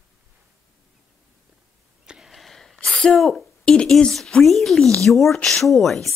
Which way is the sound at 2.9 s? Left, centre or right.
Centre.